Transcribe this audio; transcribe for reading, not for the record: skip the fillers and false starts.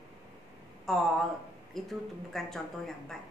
Or itu bukan contoh yang baik.